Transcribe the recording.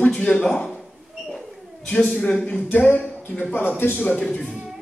Puis tu es là, tu es sur une terre qui n'est pas la terre sur laquelle tu vis.